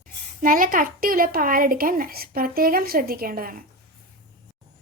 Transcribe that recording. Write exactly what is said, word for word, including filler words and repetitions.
നല്ല കട്ടിയുള്ള പാലെടുക്കാൻ പ്രത്യേകം ശ്രദ്ധിക്കേണ്ടതാണ്.